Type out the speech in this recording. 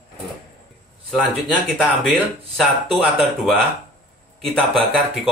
Selanjutnya kita ambil satu atau dua, kita bakar di